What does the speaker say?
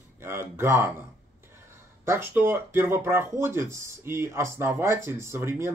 Гана. Так что первопроходец и основатель современной